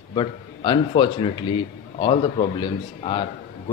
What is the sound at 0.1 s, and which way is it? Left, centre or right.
A man's voice, centre.